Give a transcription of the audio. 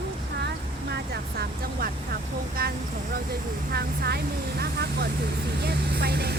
ลูกค้ามาจาก 3 จังหวัดค่ะ โครงการของเราจะอยู่ทางซ้ายมือนะคะ ก่อนถึงสี่แยกไฟแดง